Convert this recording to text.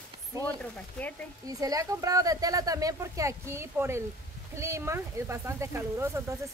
Sí. Otro paquete. Y se le ha comprado de tela también porque aquí por el clima es bastante caluroso, entonces.